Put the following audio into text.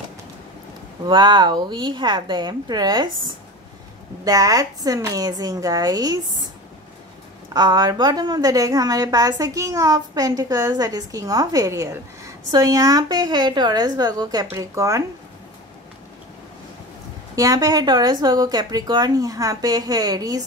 Wow, we have the Empress. That's amazing guys. और bottom of the deck हमारे पास है King of Pentacles, that is King of Ariel. So यहाँ पे है taurus, Virgo, Capricorn, यहाँ पे है टॉरस, वर्गो, कैप्रिकॉर्न, यहाँ पे है एरीज।